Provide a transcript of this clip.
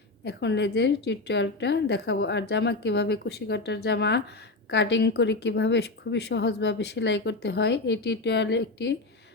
এখন লেজের টিউটোরিয়ালটা দেখাবো। আর জামা কীভাবে কুশি কাটার জামা কাটিং করে কীভাবে খুবই সহজভাবে সেলাই করতে হয়, এই টিউটোরিয়ালে একটি।